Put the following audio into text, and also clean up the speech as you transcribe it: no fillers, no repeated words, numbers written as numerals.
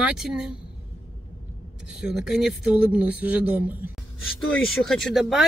Внимательны. Все, наконец-то улыбнусь уже дома. Что еще хочу добавить?